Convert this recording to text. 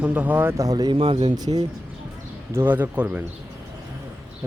পছন্দ হয় তাহলে ইমার্জেন্সি যোগাযোগ করবেন।